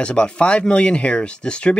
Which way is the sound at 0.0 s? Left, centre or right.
Left.